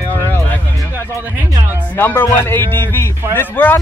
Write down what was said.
You guys all the hangouts. Number one ADV. We're on.